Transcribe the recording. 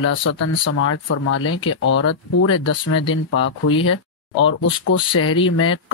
खुलासतन समाअत फरमा लें कि औरत पूरे 10वें दिन पाक हुई है और उसको सहरी में।